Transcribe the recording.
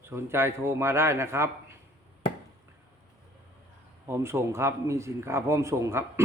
สนใจโทรมาได้นะครับ พร้อมส่งครับ มีสินค้าพร้อมส่งครับ